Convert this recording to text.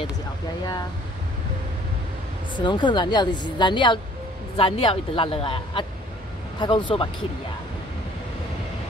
就是后壁遐，是拢囥燃料，就是燃料，伊就落落来啊，太空梭嘛起哩啊。